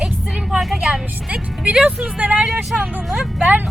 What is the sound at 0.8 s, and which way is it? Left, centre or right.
Speech, centre.